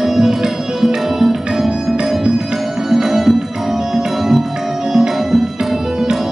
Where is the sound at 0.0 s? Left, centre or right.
Centre.